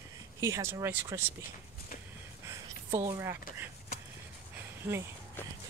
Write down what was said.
He has a Rice Krispie. Full wrapper. Me.